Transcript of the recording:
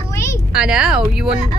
I know, you wouldn't.